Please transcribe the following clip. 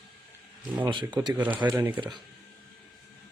মানুষের ক্ষতি করা, হয়রানি করা।